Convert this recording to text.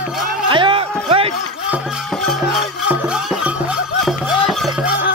आयो।